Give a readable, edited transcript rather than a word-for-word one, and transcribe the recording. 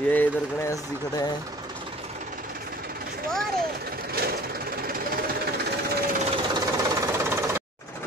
ये इधर गणेश जी खड़े हैं।